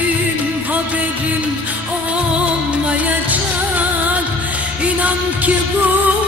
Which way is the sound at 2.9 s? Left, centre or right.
Right.